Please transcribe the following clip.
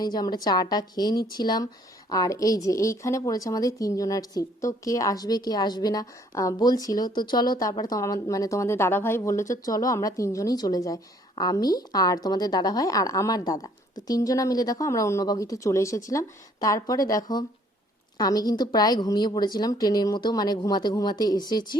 এই যে আমরা চাটা খেয়ে নিচ্ছিলাম। আর এই যে এইখানে পড়েছে আমাদের তিনজনের সিট। তো কে আসবে কে আসবে না বলছিল। তো চলো, তারপরে মানে তোমাদের দাদাভাই বললো যে চলো আমরা তিনজনই চলে যাই, আমি আর তোমাদের দাদাভাই আর আমার দাদা। তো তিনজনা মিলে দেখো আমরা অন্য বগিতে চলে এসেছিলাম। তারপরে দেখো আমি কিন্তু প্রায় ঘুমিয়ে পড়েছিলাম ট্রেনের মতো, মানে ঘুমাতে ঘুমাতে এসেছি।